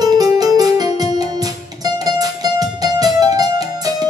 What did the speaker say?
(no speech)